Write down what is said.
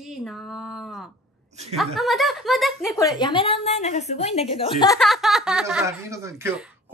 いなぁ。あ、また、ね、これやめらんない。なんかすごいんだけど。みのさん、今日。